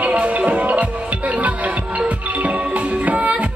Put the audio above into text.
เต้นท่าอะไรอ่ะ